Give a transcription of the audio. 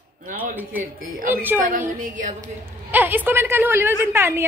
हाँ, होली खेल के अब इसका रंग नहीं गया तो फिर। इसको मैंने कल होली वाले दिन पहनी है।